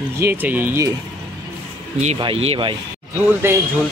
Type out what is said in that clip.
ये चाहिए, ये भाई, ये भाई। झूलते झूलते।